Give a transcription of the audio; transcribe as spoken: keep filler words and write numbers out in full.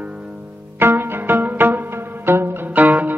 (no speech)